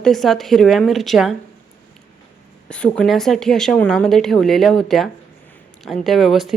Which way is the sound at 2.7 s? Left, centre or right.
Centre.